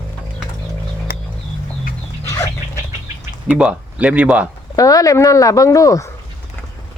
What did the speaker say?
นี่บ่ เล่มนี่บ่ เออ เล่มนั่นล่ะ เบิ่งดู